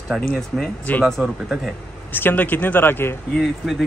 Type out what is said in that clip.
Starting है इसमें 1600 रुपये तक है। इसके अंदर कितने तरह के? ये इसमें।